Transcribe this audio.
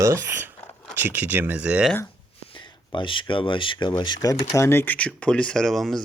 Çekicimizi. Başka başka başka. Bir tane küçük polis arabamız.